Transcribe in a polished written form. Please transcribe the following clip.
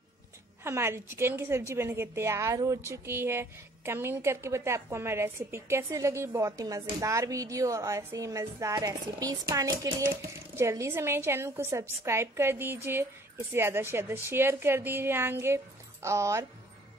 हमारी चिकन की सब्ज़ी बनके तैयार हो चुकी है। कमेंट करके बताएं आपको हमारी रेसिपी कैसी लगी। बहुत ही मज़ेदार वीडियो और ऐसे ही मज़ेदार रेसिपीज़ पाने के लिए जल्दी से मेरे चैनल को सब्सक्राइब कर दीजिए, इसे ज़्यादा से ज़्यादा शेयर कर दीजिए आगे और।